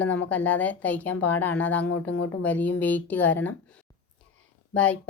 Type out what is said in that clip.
നമുക്കല്ലാതെ തയ്ക്കാൻ പാടാണ്. അത് അങ്ങോട്ടും ഇങ്ങോട്ടും വലിയും വെയിറ്റ് കാരണം. ബാക്ക്.